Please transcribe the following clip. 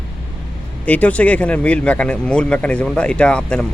এইটা হচ্ছে গিয়ে এখানে মূল মেকানিজমটা। এটা আপনার।